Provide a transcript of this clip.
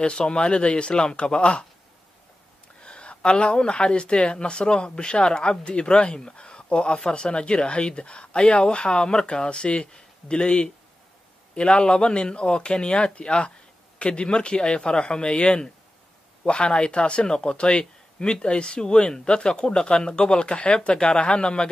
Ee Soomaalida iyo Islaamkaba ah. Allah u naxariistee, Nasro Bishaar Cabdi Ibraahim oo 4 sano jir ahayd ayaa waxaa markaasi dilay ilaa laba nin oo Kenyaati ah kadib markii ay faraxumeeyeen, waxaana ay taasi noqotay mid ay si weyn dadka ku dhaqan gobolka xeebta, gaar ahaana.